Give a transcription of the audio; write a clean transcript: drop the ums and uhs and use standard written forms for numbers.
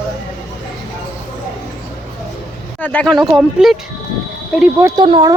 দেখানো complete, report তো normal.